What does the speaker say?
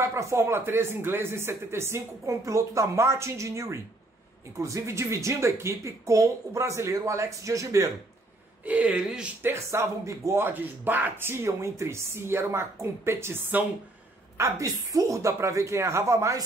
Vai para a Fórmula 3 inglesa em 75 com o piloto da Martin Engineering, inclusive dividindo a equipe com o brasileiro Alex Dias Ribeiro. E eles terçavam bigodes, batiam entre si, era uma competição absurda para ver quem errava mais.